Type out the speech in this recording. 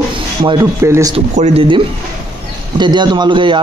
মই এইটো প্লে'লিষ্ট কৰি দি দিম, তেতিয়া তোমালোকে ইয়াৰ।